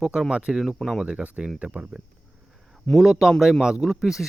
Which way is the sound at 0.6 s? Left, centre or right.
Centre.